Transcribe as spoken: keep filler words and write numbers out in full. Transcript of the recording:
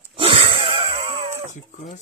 C'est quoi?